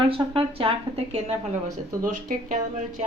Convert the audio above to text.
সকাল সকাল চা খেতে কে না ভালোবাসে? তো রোস্টেড ক্যারামেল চা।